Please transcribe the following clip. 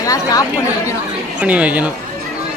Stop பண்ணி வைக்கணும். பண்ணி வைக்கணும்.